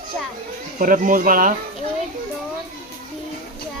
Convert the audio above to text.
4. परत मोज बाळा. 1, 2, 3, 4.